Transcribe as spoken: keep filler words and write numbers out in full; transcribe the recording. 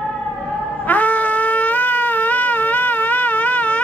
(no speech)